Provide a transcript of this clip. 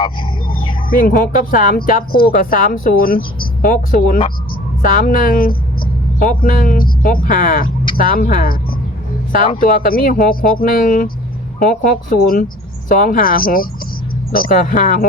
วิ่ง 6 กับ 3 จับคู่กับ 30 60 31 61 65 35 สามตัวก็มี 661 660 256 แล้วก็